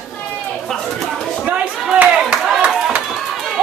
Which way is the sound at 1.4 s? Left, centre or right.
Right.